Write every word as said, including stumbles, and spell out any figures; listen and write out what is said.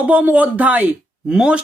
নবম অধ্যায় মোস্ট।